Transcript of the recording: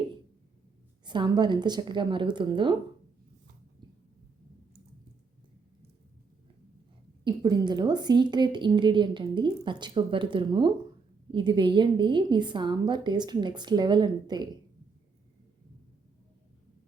సాంబార్ ఎంత చక్కగా మరుగుతుందో. ఇప్పుడు ఇందులో సీక్రెట్ ఇంగ్రీడియంట్ అండి, పచ్చి కొబ్బరి తురుము. ఇది వెయ్యండి, మీ సాంబార్ taste next level అంతే.